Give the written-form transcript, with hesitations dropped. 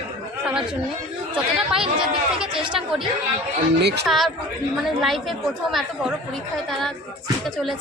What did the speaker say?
সবার জন্য যতটা পারি নিজের দিক থেকে চেষ্টা করি। নেক্সট। তার মানে লাইফে প্রথম এত বড় পরীক্ষায় তারা দিতে চলেছে।